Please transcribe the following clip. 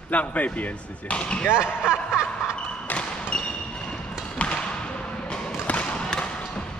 浪费别人时间。